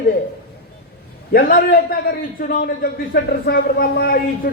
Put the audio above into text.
ಇದೆ. ಎಲ್ಲರೂ ಹೇಳ್ತಾ ಇದ್ದಾರೆ, ಈ ಚುನಾವಣೆ ಜಗದೀಶ್ ಶೆಟ್ಟರ್ ಸಾಹೇಬ್ರದಲ್ಲ, ಈ.